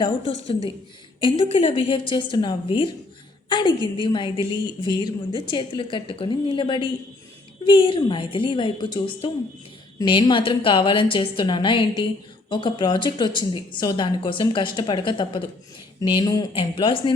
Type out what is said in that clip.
Doubt వస్తుంది. ఎందుకు ఇలా బిహేవ్ చేస్తున్నావు వీర్? అడిగింది మైథిలి వీర్ ముందు చేతులు కట్టుకొని నిలబడి. వీర్ మైథిలి వైపు చూస్తూ, నేను మాత్రం కావాలని చేస్తున్నానా ఏంటి? ఒక ప్రాజెక్ట్ వచ్చింది, సో దానికోసం కష్టపడక తప్పదు. నేను ఎంప్లాయీస్ని.